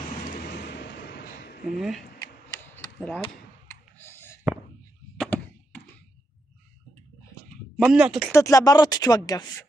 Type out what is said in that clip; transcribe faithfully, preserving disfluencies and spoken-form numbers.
نلعب. ممنوع تطلع برا، تتوقف.